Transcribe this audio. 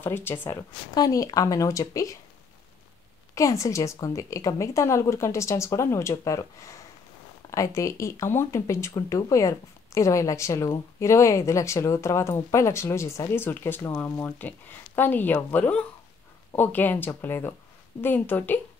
ఇచ్చేశారు. కానీ ఆమె నో చెప్పి క్యాన్సిల్ చేసుకుంది. ఇక మిగతా నలుగురు కంటెస్టెంట్స్ కూడా నో చెప్పారు. అయితే ఈ అమౌంట్ని పెంచుకుంటూ పోయారు. 20 లక్షలు, 25 లక్షలు, తర్వాత 30 లక్షలు చేశారు ఈ సూట్ కేసులో అమౌంట్ని. కానీ ఎవ్వరూ ఓకే అని చెప్పలేదు. దీంతో.